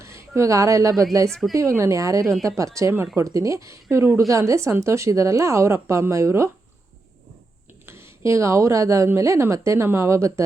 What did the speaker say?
ಇವಾಗ ಹಾರ ಎಲ್ಲ ಬದಲಾಯಿಸ್ಬಿಟ್ಟು ಇವಾಗ ನಾನು ಯಾರ್ಯಾರು ಅಂತ ಪರಿಚಯ ಮಾಡ್ಕೊಡ್ತೀನಿ. ಇವರು ಹುಡುಗ ಅಂದರೆ ಸಂತೋಷ್ ಇದ್ದಾರಲ್ಲ, ಅವ್ರ ಅಪ್ಪ ಅಮ್ಮ ಇವರು. ಈಗ ಅವರಾದಾದಮೇಲೆ ನಮ್ಮ ಅತ್ತೆ ನಮ್ಮ ಮಾವ ಬರ್ತಾರೆ.